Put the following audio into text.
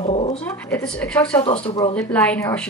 Roze. Het is exact hetzelfde als de Whirl Lip Liner. Als je